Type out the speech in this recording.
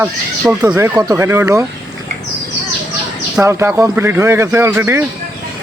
চলতেছে, কতখানি হইলো, চালটা কমপ্লিট হয়ে গেছে অলরেডি।